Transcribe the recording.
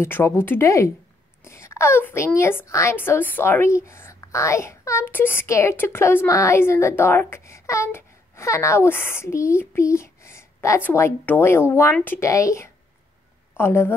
The trouble today? Oh, Phineas, I'm so sorry. I'm too scared to close my eyes in the dark, and I was sleepy. That's why Doyle won today. Oliver.